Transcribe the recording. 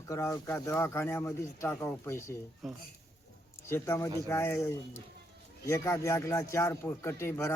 करावं का दवाखान्यामध्येच टाकावं पैसे? शेतामध्ये काय एका बॅगला चार कटे भरा.